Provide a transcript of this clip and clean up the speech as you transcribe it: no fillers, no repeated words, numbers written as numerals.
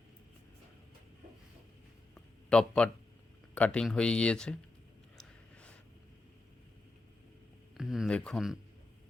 Top part cutting হয়ে গিয়েছে। দেখুন।